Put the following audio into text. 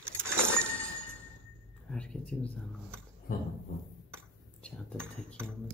هر کسی بزنه. چند تا تکی هم.